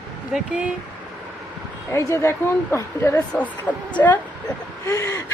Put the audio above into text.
দেখি, এই যে দেখুন টমেটোর সস খাচ্ছে।